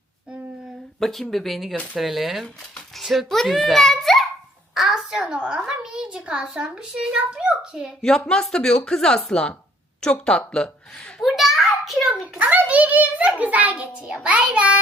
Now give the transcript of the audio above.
Bakayım bebeğini gösterelim. Çok Bunun güzel. adı Aslan o ama minicik aslan bir şey yapmıyor ki. Yapmaz tabii, o kız aslan. Çok tatlı. Burada kilo bir kız. Ama birbirimize güzel geçiyor. Bay bay.